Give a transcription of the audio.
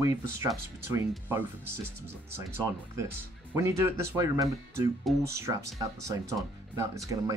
Weave the straps between both of the systems at the same time like this. When you do it this way, remember to do all straps at the same time. Now it's going to make